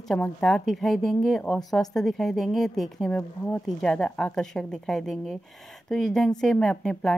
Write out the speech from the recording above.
चमकदार दिखाई देंगे और स्वस्थ दिखाई देंगे, देखने में बहुत ही ज़्यादा आकर्षक दिखाई देंगे। तो इस ढंग से मैं अपने प्लांट।